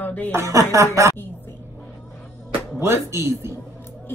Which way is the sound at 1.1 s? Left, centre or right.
Left.